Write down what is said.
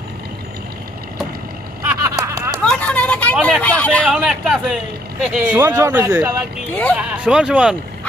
অনেকটা আছে, এখন একটা আছে। সমান সমান হয়েছে, সমান সমান।